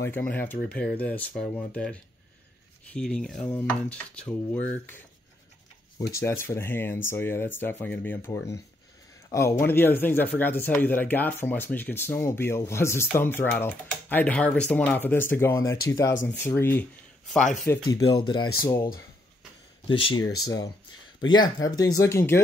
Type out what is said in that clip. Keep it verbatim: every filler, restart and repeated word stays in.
Like I'm gonna have to repair this if I want that heating element to work, which that's for the hands. So yeah, that's definitely gonna be important. Oh, one of the other things I forgot to tell you that I got from West Michigan Snowmobile was this thumb throttle. I had to harvest the one off of this to go on that two thousand three five fifty build that I sold this year. So, but yeah, everything's looking good.